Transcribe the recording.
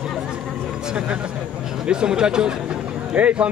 Listo, muchachos. Hey, familia.